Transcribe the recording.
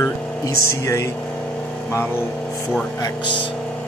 ECA Model 4X.